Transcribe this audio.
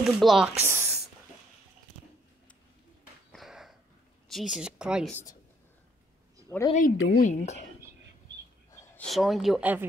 Blocks. Jesus Christ. What are they doing? Showing you every.